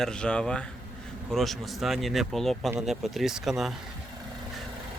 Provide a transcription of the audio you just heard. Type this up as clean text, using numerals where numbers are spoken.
Ржава, в хорошому стані, не полопана, не потріскана.